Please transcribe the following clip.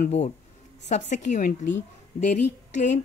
Board. Subsequently, they reclaimed